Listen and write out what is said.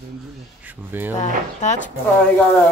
Chovendo. Tá tipo... Aí, galera.